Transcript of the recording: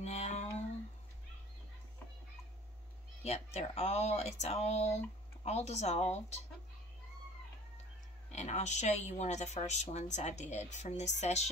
Now, yep, it's all dissolved. And I'll show you one of the first ones I did from this session.